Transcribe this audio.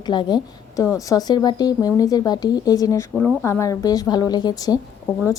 লাগে। তো সসের বাটি, মেয়োনিজের বাটি, এই জিনিসগুলো আমার বেশ ভালো লেগেছে। ওগুলো।